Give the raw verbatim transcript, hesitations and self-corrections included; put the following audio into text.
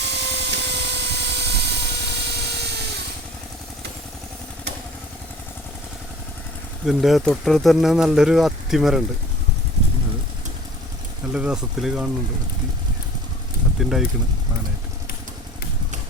ഇതിന്റെ തൊട്ടടുത്ത് തന്നെ നല്ലൊരു അത്തിമരമുണ്ട്. അത് നല്ല രസത്തിൽ കാണുന്നുണ്ട്. അത്തി അത്തി ഉണ്ടായിക്കണ് കാണാനായിട്ട്.